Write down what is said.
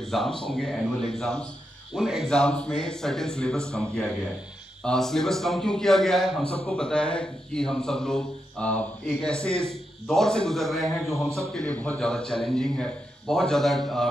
Exams होंगे, annual exams, उन exams में सर्टेन सिलेबस कम किया गया है। सिलेबस कम क्यों किया गया है, हम सबको पता है कि हम सब लोग एक ऐसे दौर से गुजर रहे हैं जो हम सब के लिए बहुत ज़्यादा चैलेंजिंग है, बहुत ज़्यादा।